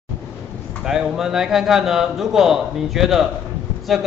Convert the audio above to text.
来，我们来看看呢，如果你觉得这个。